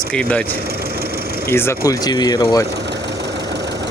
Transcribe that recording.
Скидать і закультивувати.